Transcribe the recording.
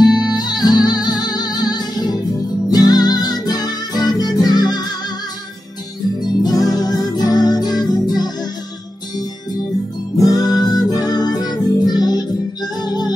Na, na, na, na, na. Na, na, na, na, na. Na, na, na, na, na.